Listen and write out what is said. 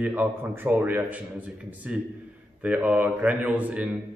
Our control reaction, as you can see, there are granules in.